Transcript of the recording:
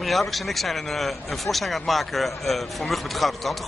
Meneer Huibers en ik zijn een voorstelling aan het maken voor Mug met de Gouden Tand. Een